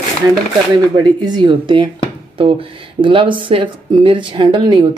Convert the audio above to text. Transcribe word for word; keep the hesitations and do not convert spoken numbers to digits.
Handle करने में बड़ी इजी होते हैं। तो ग्लव्स से मिर्च हैंडल नहीं होती।